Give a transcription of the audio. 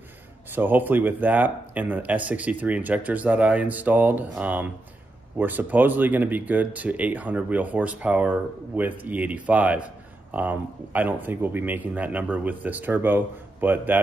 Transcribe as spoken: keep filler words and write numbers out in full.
So hopefully with that and the S sixty-three injectors that I installed, um, we're supposedly gonna be good to eight hundred wheel horsepower with E eighty-five. Um, I don't think we'll be making that number with this turbo, but that